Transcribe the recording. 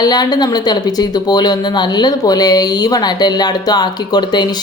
അല്ലാണ്ട് നമ്മൾ തിളപ്പിച്ച് ഇതുപോലെ ഒന്ന് നല്ലതുപോലെ ഈവണായിട്ട് എല്ലായിടത്തും ആക്കി കൊടുത്തതിന്.